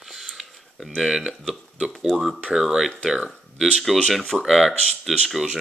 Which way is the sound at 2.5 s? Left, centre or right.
Centre.